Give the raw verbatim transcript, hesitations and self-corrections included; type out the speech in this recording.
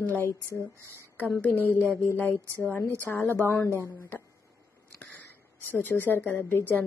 Lights, కంపెనీలు అవి lights అన్నీ చాలా బాగుండే అనమాట. సో చూసారు కదా బ్రిడ్జ్.